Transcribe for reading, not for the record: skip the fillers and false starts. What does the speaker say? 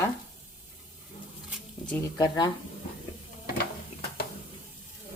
జీలకర్ర.